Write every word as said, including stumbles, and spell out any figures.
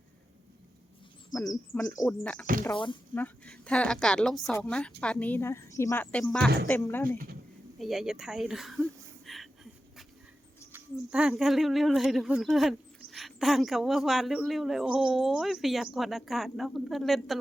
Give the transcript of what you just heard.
มันมันอุ่นอะมันร้อนเนาะถ้าอากาศลบสองนะป่านนี้นะหิมะเต็มบ้านเต็มแล้วนี่ อยากจะไทยดู ต่างกันเร็วๆเลยดูเพื่อนๆ ต่างกับเมื่อวานเร็วๆเลย โอ้โหพยากรณ์อากาศเนาะเพื่อนๆเล่นตลก